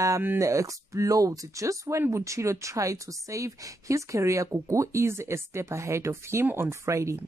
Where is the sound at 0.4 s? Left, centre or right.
Right.